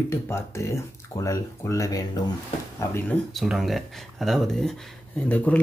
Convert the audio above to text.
பார்த்து கொள்ள வேண்டும் அப்படின்னு சொல்கிறாங்க. அதாவது இந்த குறள்.